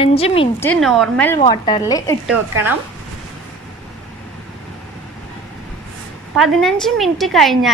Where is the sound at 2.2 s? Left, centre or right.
Centre.